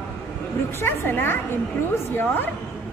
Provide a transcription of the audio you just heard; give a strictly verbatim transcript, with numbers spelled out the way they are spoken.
Vrikshasana improves your.